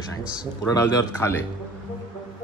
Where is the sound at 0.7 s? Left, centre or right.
Centre.